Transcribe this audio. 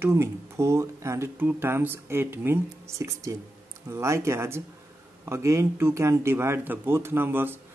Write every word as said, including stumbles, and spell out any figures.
two mean four and two times eight mean sixteen. Like as again two can divide the both numbers.